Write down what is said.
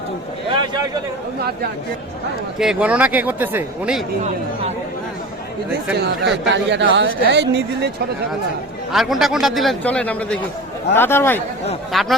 কে গণনা কে করতেছে? উনি দেখছেন? এই নিদিলে ছোট। আচ্ছা। আর কোনটা কোনটা দিলেন চলেন আমরা দেখি। দাদার ভাই আপনার।